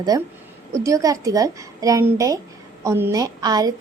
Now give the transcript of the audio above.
ഉദ്യോഗാർത്ഥികൾ 2/1.